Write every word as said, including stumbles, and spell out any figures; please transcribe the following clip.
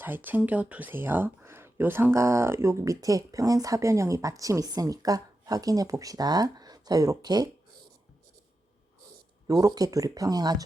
잘 챙겨 두세요. 요 삼각, 요 밑에 평행사변형이 마침 있으니까 확인해 봅시다. 자, 요렇게 요렇게 둘이 평행하죠.